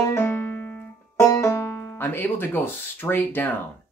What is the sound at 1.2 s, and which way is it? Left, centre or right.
Banjo, left.